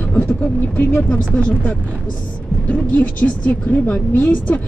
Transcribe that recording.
В таком неприметном, скажем так, с других частей Крыма месте.